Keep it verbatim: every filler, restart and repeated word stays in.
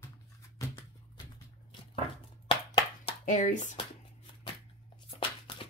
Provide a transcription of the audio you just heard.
Aries.